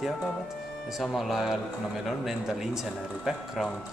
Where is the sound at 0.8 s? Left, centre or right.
Centre.